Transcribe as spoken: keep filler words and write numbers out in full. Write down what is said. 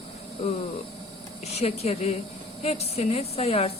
e, şekeri hepsini sayarsınız.